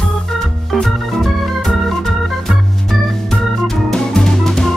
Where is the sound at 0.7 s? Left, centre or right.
Centre.